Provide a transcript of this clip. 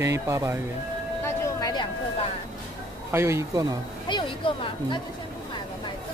便宜800元。那就买两个吧。还有一个呢？还有一个吗？那就先不买了，买这。